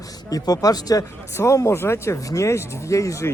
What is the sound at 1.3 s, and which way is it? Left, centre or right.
Speech, left.